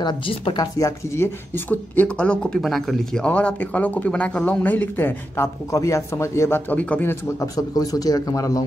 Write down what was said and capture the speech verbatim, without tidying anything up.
आप जिस प्रकार से याद कीजिए इसको एक अलग कॉपी बनाकर लिखिए। अगर आप एक अलग कॉपी बनाकर लॉन्ग नहीं लिखते हैं तो आपको कभी याद समझ ये बात कभी कभी नहीं समझ, आप सब कभी सोचिएगा कि हमारा लॉन्ग।